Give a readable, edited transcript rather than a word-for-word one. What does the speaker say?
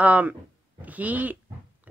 He